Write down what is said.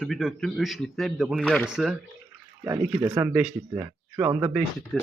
Bir döktüm 3 litre, bir de bunun yarısı, yani 2 desem 5 litre. Şu anda 5 litre.